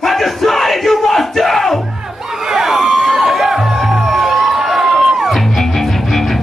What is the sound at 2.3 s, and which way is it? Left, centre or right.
Music, centre.